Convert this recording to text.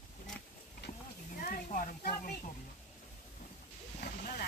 กินพ่อน้ำโคกน้ำส้ม กินแล้ว